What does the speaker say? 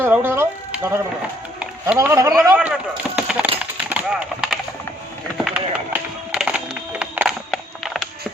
উঠে দাঁড়াও, ঢাকা লাগাও, ঢাকা লাগাও, ঢাকা লাগাও।